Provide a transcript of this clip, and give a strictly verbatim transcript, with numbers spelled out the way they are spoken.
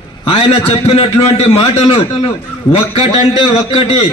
ఆయన చెప్పినటువంటి మాటలు ఒక్కటంటే ఒక్కటి.